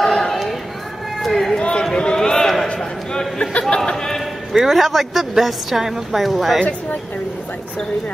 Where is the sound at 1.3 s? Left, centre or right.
Centre.